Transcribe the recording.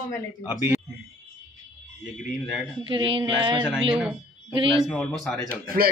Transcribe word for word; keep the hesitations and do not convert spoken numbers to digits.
अभी ये green red green flash में चलाएंगे ना तो फ्लैश में ऑलमोस्ट सारे चलते हैं।